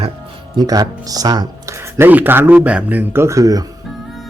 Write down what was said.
นี่การ์ดสร้าง และอีกการ์ดรูปแบบหนึ่งก็คือ